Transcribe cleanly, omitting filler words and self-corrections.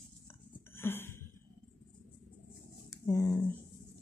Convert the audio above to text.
Yan.